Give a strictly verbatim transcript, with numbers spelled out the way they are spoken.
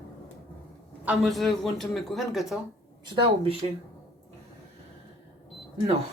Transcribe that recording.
A może włączymy kuchenkę, co? Przydałoby się. No.